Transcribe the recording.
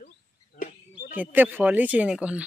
କେତେ ଫଲିଛେ ନି କହନ।